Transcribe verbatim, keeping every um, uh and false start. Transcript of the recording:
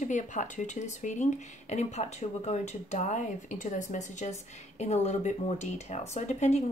To be a part two to this reading, and in part two we're going to dive into those messages in a little bit more detail. So depending